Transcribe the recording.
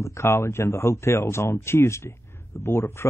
The college and the hotels on Tuesday. The Board of